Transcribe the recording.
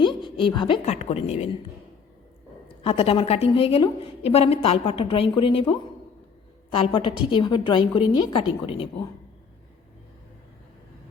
এইভাবে কাট করে নেবেন। হাতাটা আমার কাটিং হয়ে গেল। এবার আমি তালপাটটা ড্রয়িং করে নেব। তালপাটটা ঠিক এইভাবে ড্রয়িং করে নিয়ে কাটিং করে নেব।